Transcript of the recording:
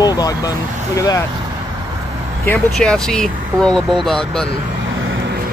Bulldog button. Look at that. Campbell chassis, Corolla Bulldog button.